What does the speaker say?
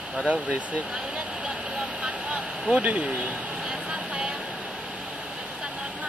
Padahal berisik. Lahirnya 3 kilo 4 ons. Budi. Biasa saya nggak bisa normal.